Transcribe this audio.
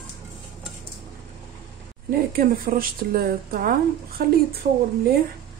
هنا كما فرشت الطعام خليه يتفور مليح.